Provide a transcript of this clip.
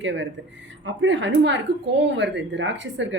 வருது. அப்புறம் ஹனுமாருக்கு கோபம் வருது, இந்த ராட்சசர்கள்.